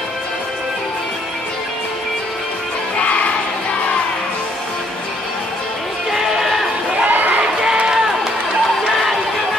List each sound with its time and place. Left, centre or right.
6.1 s a sound: centre
7.1 s crowd: right
7.7 s run: centre